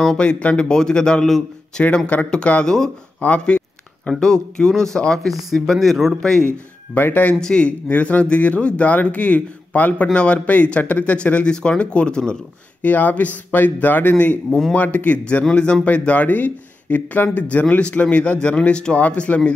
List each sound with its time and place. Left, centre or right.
0.2 s a man's voice: left
3.2 s a sound: left
4.2 s a man's voice: centre
5.5 s speech: centre
6.9 s speech: left
7.3 s speech: centre
12.8 s speech: left